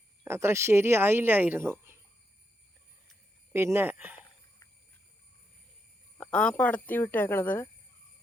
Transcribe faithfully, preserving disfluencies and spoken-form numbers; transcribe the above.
അത്ര ശരിയായില്ലായിരുന്നു. പിന്നെ ആ പടത്തി വിട്ടേക്കണത്.